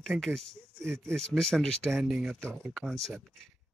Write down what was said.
Think it's misunderstanding of the whole concept.